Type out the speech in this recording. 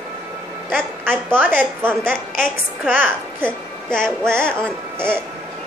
That I bought it from the Xcraft that I wear on it.